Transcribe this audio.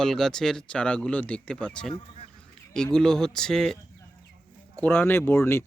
ফল গাছের চারাগুলো দেখতে পাচ্ছেন, এগুলো হচ্ছে কোরআনে বর্ণিত।